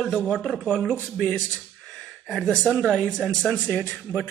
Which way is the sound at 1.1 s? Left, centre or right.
Centre.